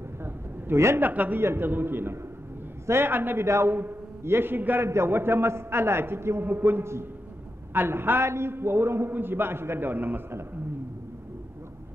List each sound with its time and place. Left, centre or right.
0.9 s a man's voice: right
1.4 s a man's voice: right
4.8 s a man's voice: right
6.4 s a man's voice: right